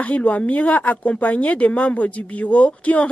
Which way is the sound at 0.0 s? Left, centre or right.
Left.